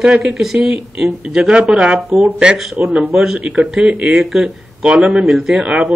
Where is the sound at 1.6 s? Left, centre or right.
Centre.